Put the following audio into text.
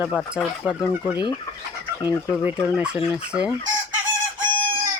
বাচ্চা উৎপাদন করি। ইনকিউবেটর মেশিন আছে।